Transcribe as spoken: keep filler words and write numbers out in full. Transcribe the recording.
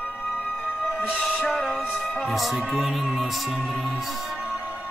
Le según las sombras.